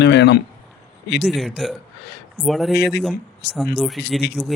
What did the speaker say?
വേണം. ഇത് കേട്ട് വളരെയധികം സന്തോഷിച്ചിരിക്കുക.